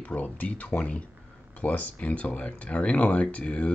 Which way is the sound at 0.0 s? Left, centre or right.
Left.